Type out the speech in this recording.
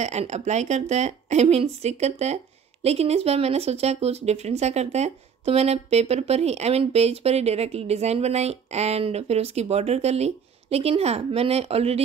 And apply करते हैं, I mean stick करते हैं। लेकिन इस बार मैंने सोचा कुछ डिफरेंट सा करते हैं, तो मैंने पेपर पर ही, I mean page पर ही डायरेक्टली डिज़ाइन बनाई एंड फिर उसकी बॉर्डर कर ली। लेकिन हाँ, मैंने ऑलरेडी।